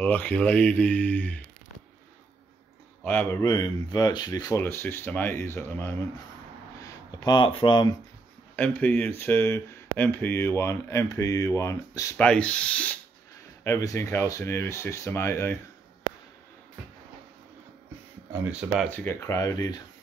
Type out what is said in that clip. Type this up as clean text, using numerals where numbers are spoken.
Lucky lady. I have a room virtually full of System 80s at the moment. Apart from MPU2, MPU1, MPU1, space, everything else in here is System 80. And it's about to get crowded.